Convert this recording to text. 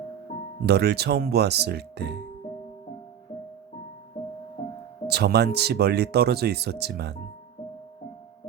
너를 처음 보았을 때 저만치 멀리 떨어져 있었지만.